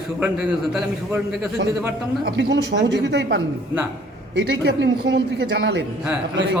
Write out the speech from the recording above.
Superintendent, তাহলে আমি সুপারিনটেন্ডেন্টের কাছে যেতে পারতাম না। আপনি কোনো সহযোগিতাই পাননি? না। এটাই কি আপনি মুখ্যমন্ত্রীকে জানালেন? হ্যাঁ, আমি।